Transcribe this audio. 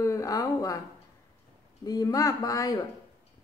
เอาว่ะ ดีมากบายว่ะ